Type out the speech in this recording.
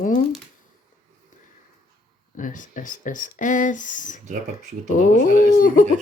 S, S, S, S. Drapak przygotowałaś, ale S nie widać.